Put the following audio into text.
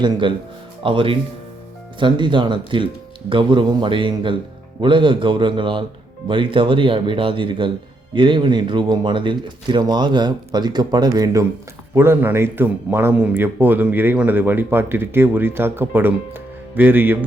கேளுங்கள். அவரின் சந்திதானத்தில் கௌரவம் அடையுங்கள். உலக கௌரவங்களால் வழி தவறி விடாதீர்கள். இறைவனின் ரூபம் மனதில் ஸ்திரமாக பதிக்கப்பட வேண்டும். புலன் அனைத்தும் மனமும் எப்போதும் இறைவனது வழிபாட்டிற்கே உரித்தாக்கப்படும். வேறு.